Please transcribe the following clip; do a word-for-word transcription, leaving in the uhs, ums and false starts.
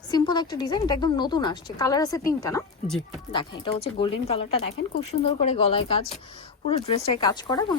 Simple একটা design, এটা একদম নতুন আসছে। কালার আছে তিনটা না? জি। দেখেন, এটা হচ্ছে গোল্ডেন কালারটা, দেখেন খুব সুন্দর করে গলায় কাজ, পুরো ড্রেসটায় কাজ করা এবং।